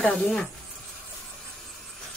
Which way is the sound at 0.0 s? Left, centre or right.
Left.